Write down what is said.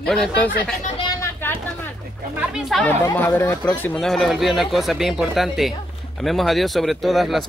Bueno, entonces nos vamos a ver en el próximo. No se les olvide una cosa bien importante. Amemos a Dios sobre todas las